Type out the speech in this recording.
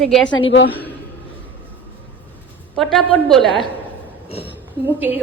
গেছ আনিব। পটাপট ব'লা, মোক এৰি।